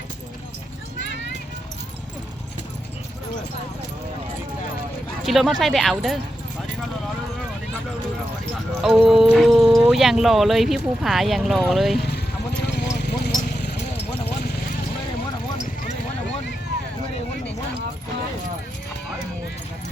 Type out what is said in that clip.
ขี่รถมอเตอร์ไซค์ไปเอาเด้อ โอ้อย่างหล่อเลยพี่ภูผาอย่างหล่อเลย